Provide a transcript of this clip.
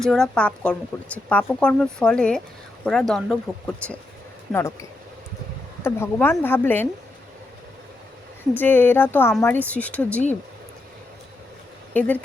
যে ওরা পাপ কর্ম করেছে, পাপকর্মের ফলে ওরা দণ্ড ভোগ করছে নরকে। তা ভগবান ভাবলেন যে এরা তো আমারই সৃষ্ট জীব, এদের।